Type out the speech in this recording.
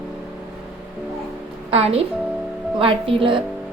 आणि वाटीला.